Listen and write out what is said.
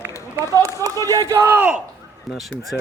Kurwa, doskocz do niego! Naszym celem.